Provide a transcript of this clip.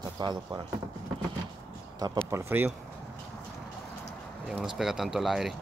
Tapado para tapa para el frío. Ya no nos pega tanto el aire.